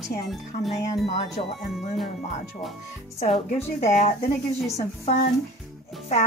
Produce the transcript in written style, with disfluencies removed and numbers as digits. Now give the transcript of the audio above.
10 command module and lunar module. So it gives you that. Then it gives you some fun